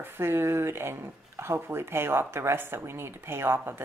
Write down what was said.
Food and hopefully pay off the rest that we need to pay off of the